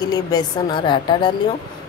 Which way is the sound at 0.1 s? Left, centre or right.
Centre.